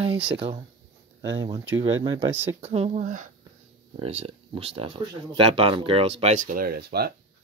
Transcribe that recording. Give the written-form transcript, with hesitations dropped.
Bicycle. I want to ride my bicycle. Where is it? Mustafa. Fat Bottom Girls. Bicycle. There it is. What?